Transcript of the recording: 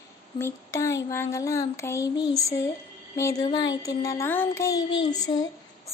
மிட்டாய் வாங்கலாம் கைவீசு, மெதுவாய் தின்னலாம் கைவீசு.